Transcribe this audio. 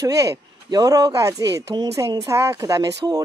초에 여러 가지 동생사, 그 다음에.